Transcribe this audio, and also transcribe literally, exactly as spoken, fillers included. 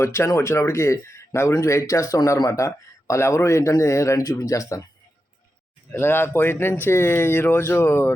వచ్చాను. వచ్చినప్పటికి నా గురించి వెయిట్ చేస్తూ ఉన్నారన్నమాట. వాళ్ళు ఎవరు ఏంటని రండి చూపించేస్తాను. ఇలాగా కువైట్ నుంచి ఈరోజు.